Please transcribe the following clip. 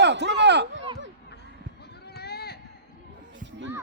돌아가.